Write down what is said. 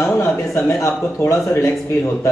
Down आते समय आपको थोड़ा सा रिलैक्स फील होता।